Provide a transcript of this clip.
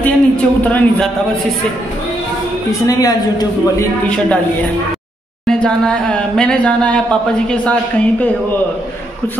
नीचे उतरा नहीं जाता बस इससे। इसने भी आज यूट्यूब वाली टी शर्ट डाली है। मैंने जाना है पापा जी के साथ कहीं पे, वो कुछ।